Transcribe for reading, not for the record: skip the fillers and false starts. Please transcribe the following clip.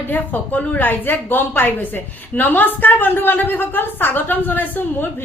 সকলো ৰাইজে গম পাই গৈছে। নমস্কাৰ বন্ধু বান্ধৱীসকল, স্বাগতম জনাইছো মোৰ।